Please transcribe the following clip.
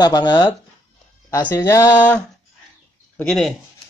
Banget. Hasilnya begini.